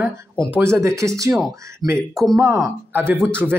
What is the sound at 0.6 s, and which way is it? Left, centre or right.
Speech, right.